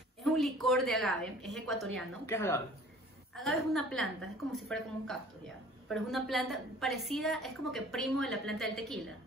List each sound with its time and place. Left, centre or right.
0.2 s a woman's voice: centre